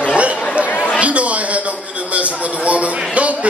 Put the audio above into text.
You know I ain't had no business messing with the woman. No.